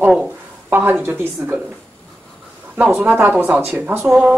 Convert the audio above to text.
哦，包含你就第四个了。那我说那大概多少钱？他说。